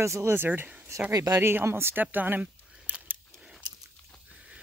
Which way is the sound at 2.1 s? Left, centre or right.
Right.